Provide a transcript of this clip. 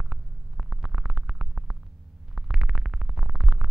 (no speech)